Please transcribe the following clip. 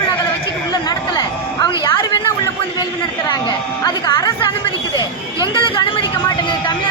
நகலை வச்சுட்டு உள்ள நடத்தல. அவங்க யாரு வேணா உள்ள போய் வேள்வி நடத்துறாங்க. அதுக்கு அரசு அனுமதிக்குது, எங்களுக்கு அனுமதிக்க மாட்டேங்குது. தமிழ்.